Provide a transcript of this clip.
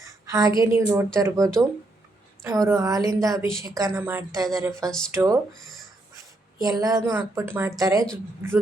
ಹಾಗೆ ನೀವು ನೋಡ್ತಾ ಇರ್ಬೋದು, ಅವರು ಹಾಲಿಂದ ಅಭಿಷೇಕನ ಮಾಡ್ತಾ ಇದ್ದಾರೆ. ಫಸ್ಟು ಎಲ್ಲನೂ ಹಾಕ್ಬಿಟ್ಟು ಮಾಡ್ತಾರೆ.